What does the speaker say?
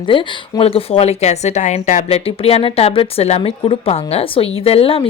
உங்களுக்கு folic acid, iron tablet இப்படியான tablets எல்லாமே கொடுப்பாங்க. ஸோ இதெல்லாம்.